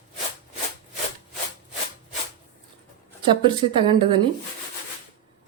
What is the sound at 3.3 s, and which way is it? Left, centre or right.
Speech, centre.